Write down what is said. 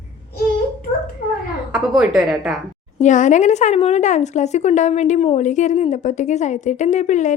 അപ്പൊ പോയിട്ട് വരാട്ടാ. ഞാനങ്ങനെ സനമോളെ ഡാൻസ് ക്ലാസ്സിൽ കൊണ്ടുപോകാൻ വേണ്ടി മോളിൽ കയറി നിന്നപ്പോഴത്തേക്ക് സൈത്തേട്ടൻ എന്തേ പിള്ളേരെ.